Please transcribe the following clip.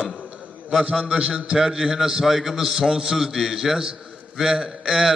Vatandaşın tercihine saygımız sonsuz diyeceğiz ve eğer